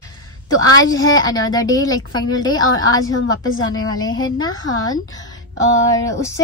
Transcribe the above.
तो आज है another day, like final day, और आज हम वापस जाने वाले हैं नाहन। और उससे